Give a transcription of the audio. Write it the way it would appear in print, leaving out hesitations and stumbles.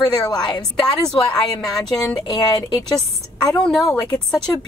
For their lives. That is what I imagined, and it just, I don't know, like it's such a